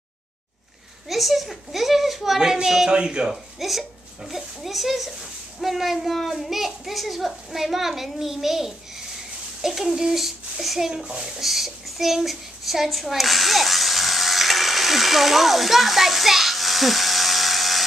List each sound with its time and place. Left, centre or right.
1.0 s a child's voice: centre
3.5 s a child's voice: centre
11.1 s a sound: centre